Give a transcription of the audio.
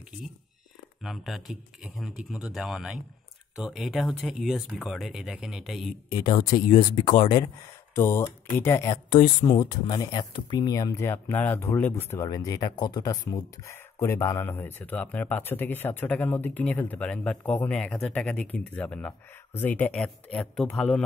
কি নামটা ঠিক এখানে ঠিক মতো দেওয়া নাই। তো এটা হচ্ছে ইউএসবি কর্ডের, এই দেখেন এটা হচ্ছে ইউএসবি কর্ডের। তো এটা এতই স্মুথ, মানে এত প্রিমিয়াম যে আপনারা ধরলে বুঝতে পারবেন যে এটা কতটা স্মুথ করে বানানো হয়েছে। তো আপনারা 500 থেকে 700 টাকার মধ্যে কিনে ফেলতে পারেন, বাট কখনোই 1000 টাকা দিয়ে কিনতে যাবেন না। এটা এত ভালো না।